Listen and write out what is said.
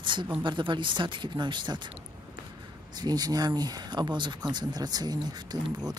Bombardowali statki w Neustadt z więźniami obozów koncentracyjnych, w tym było